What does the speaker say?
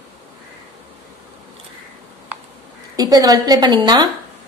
இப்போ இதை மல்டிப்ளை பண்ணீங்கன்னா